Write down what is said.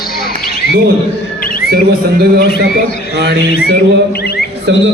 नोंद, सर्व संघ व्यवस्थापक आणि सर्व संघ.